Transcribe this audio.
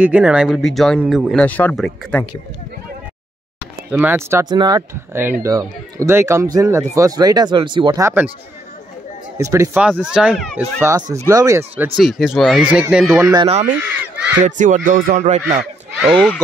Again, and I will be joining you in a short break. Thank you. The match starts in art, and Uday comes in at the first raider, so let's see what happens. He's pretty fast this time. He's fast, he's glorious. Let's see. He's nicknamed the One Man Army. So let's see what goes on right now. Oh.